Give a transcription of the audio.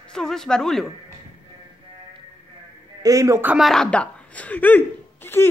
Vocês estão ouvindo esse barulho? Ei, meu camarada! Ei, que que é